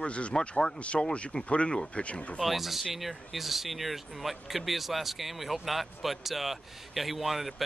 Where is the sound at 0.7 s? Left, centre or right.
Left.